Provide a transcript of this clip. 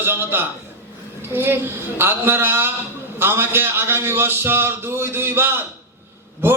জনতা, আপনারা আমাকে আগামী বছর দুইবার।